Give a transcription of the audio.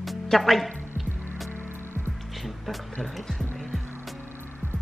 Kawaii. J'aime pas quand elle rêve, ça me vénère.